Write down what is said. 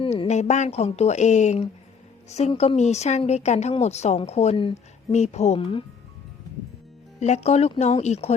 ในบ้านของตัวเอง ซึ่งก็มีช่างด้วยกันทั้งหมด2คน มีผม และก็ลูกน้องอีกคน